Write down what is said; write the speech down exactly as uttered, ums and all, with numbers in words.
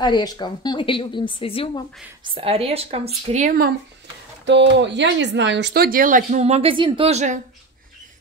Орешком. Мы любим с изюмом, с орешком, с кремом. То я не знаю, что делать. Ну, магазин тоже.